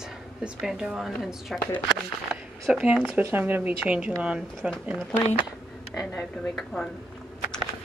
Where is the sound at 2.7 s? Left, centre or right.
Centre.